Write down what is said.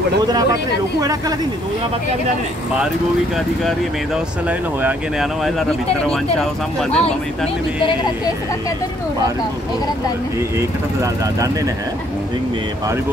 චෝදනා පත්‍රේ ලොකු වැඩක් කරලා තින්නේ. චෝදනා පත්‍රය අපි දන්නේ නැහැ. පාරිභෝගික අධිකාරිය මේ දවස්වල ඇවිල්ලා හොයාගෙන යනවා ඇවිල්ලා අර බිත්තර වංචාව සම්බන්ධයෙන් මම හිතන්නේ මේ ඒකටත් දන්නේ ඒකටද දන්නේ නැහැ. ඉතින් මේ පාරිභෝගික.